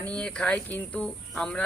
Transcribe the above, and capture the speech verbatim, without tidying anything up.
বানিয়ে খাই, কিন্তু আমরা।